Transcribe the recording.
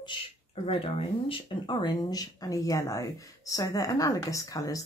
A red orange, an orange and a yellow. So they're analogous colours.